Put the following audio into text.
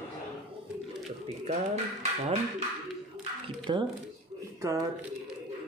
Tepikan dan kita ikat.